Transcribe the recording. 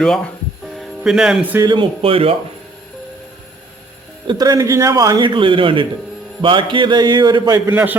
രൂപ, പിന്നെ MCയിൽ 30 രൂപ. ഇത്ര എനിക്ക് ഞാൻ വാങ്ങിയിട്ടുള്ളൂ ഇതിന് വേണ്ടിയിട്ട്. ബാക്കി ഇത് ഈ ഒരു പൈപ്പിന്റെ കഷ്ണം.